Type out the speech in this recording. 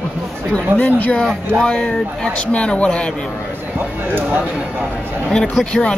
Fruit Ninja, Wired, X-Men, or what have you. I'm going to click here on